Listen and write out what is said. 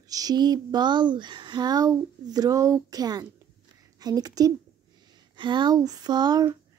She ball how throw can. هنكتب how far.